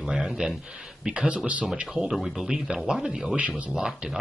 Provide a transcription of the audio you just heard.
Land, and because it was so much colder, we believe that a lot of the ocean was locked in